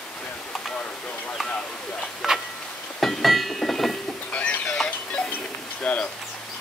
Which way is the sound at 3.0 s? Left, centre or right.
Centre.